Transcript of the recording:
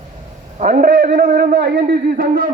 அன்றைய தினம் இருந்த INTUC சங்கம்.